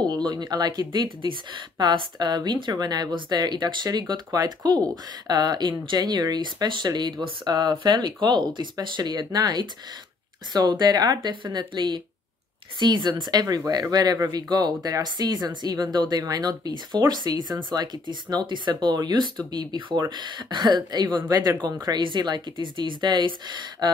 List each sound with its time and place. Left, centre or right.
0.0 s speech: right
13.2 s speech: right
21.3 s speech: right
21.8 s speech: right